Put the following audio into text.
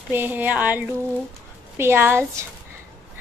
पे है आलू, प्याज।